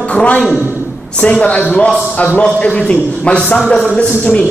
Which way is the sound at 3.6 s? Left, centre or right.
Centre.